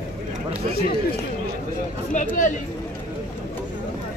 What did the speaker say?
اسمع بالي.